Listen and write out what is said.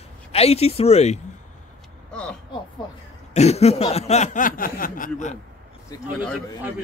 83. Oh. Oh, fuck. You win. You went over.